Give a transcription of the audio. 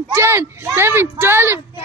10, 11, 12.